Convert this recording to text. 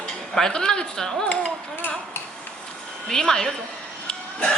말 끝나게 주잖아. 어, 당연하. 미리만 알려줘.